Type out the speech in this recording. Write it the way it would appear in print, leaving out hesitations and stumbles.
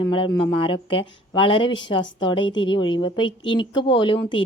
നമ്മളെ ഉമ്മമാരൊക്കെ വളരെ വിശ്വാസത്തോടെ ഈ തിരി ഒഴിയുമ്പോൾ ഇപ്പോൾ എനിക്ക് പോലും തിരി.